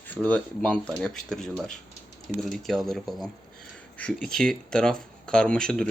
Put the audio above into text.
Şurada bantlar, yapıştırıcılar, hidrolik yağları falan. Şu iki taraf karmaşa duruyor.